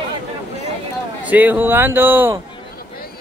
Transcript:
Sigue jugando.